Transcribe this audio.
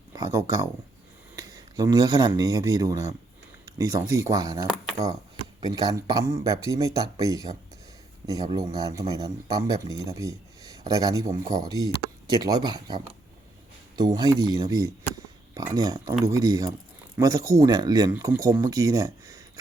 พระเก่าๆแล้วเนื้อขนาดนี้ครับพี่ดูนะครับ นี่24กว่านะครับ ก็เป็นการปั๊มแบบที่ไม่ตัดปีกครับ นี่ครับโรงงานสมัยนั้นปั๊มแบบนี้นะพี่ รายการนี้ผมขอที่700 บาทครับ ดูให้ดีนะพี่ พระเนี่ยต้องดูให้ดีครับ เมื่อสักครู่เนี่ยเหรียญคมๆเมื่อกี้เนี่ย